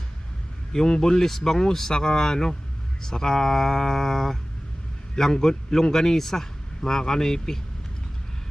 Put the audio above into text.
Yung boneless bangus saka ano, saka longganisa, mga kanoypi.